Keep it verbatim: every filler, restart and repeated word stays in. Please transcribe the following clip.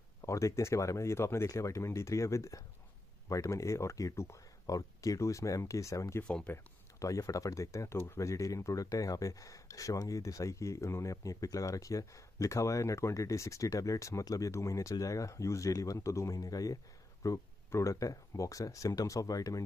और देखते हैं इसके बारे में। ये तो आपने देख लिया, vitamin D three है with vitamin A और के टू, और के टू इसमें एम के सेवन की फॉर्म पे है। तो आइए फटाफट देखते हैं। तो वेजिटेरियन प्रोडक्ट है, यहाँ पे शिवांगी देसाई की उन्होंने अपनी एक पिक लगा रखी है। लिखा हुआ है net quantity sixty tablets, मतलब ये दो महीने चल जाएगा। Use daily one, तो दो महीने का ये प्रोडक्ट है, बॉक्स है। Symptoms of vitamin.